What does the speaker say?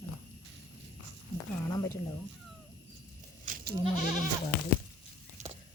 നമുക്ക് കാണാൻ പറ്റുന്നുണ്ടാവും. ഈ മലയിലുണ്ട് പാൽ.